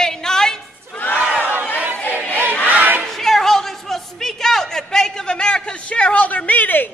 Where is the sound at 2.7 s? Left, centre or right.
Right.